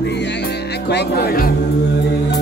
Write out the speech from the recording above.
Anh quay cười không?